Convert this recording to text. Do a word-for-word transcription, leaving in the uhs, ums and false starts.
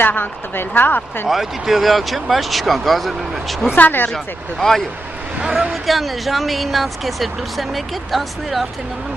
Հրահանգ տվել, հա, արդեն։ Այդի տեղյակ չեմ, բայց չկան, գազելներն էլ չկան։ Մուսա լեռից եք դուք։ Այո։ Առավոտյան ժամը իննից կես էր դուրս եմ եկել, տասներ արդեն ելնում։